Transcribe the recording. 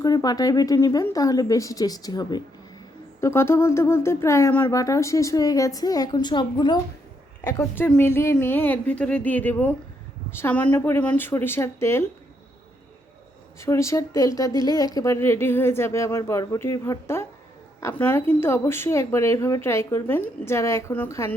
করে পাটায় বেটে নেবেন, তাহলে বেশি টেস্টি হবে। তো কথা বলতে বলতে প্রায় আমার বাটাও শেষ হয়ে গেছে। এখন সবগুলো একত্রে মিলিয়ে নিয়ে এর ভিতরে দিয়ে দেব সামান্য পরিমাণ সরিষার তেল। সরিষার তেলটা দিলেই একেবারে রেডি হয়ে যাবে আমার বরবটির ভর্তা। আপনারা কিন্তু অবশ্যই একবার এইভাবে ট্রাই করবেন যারা এখনও খান।